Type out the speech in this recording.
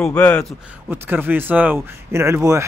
والتكرفيصه وينعلبوها.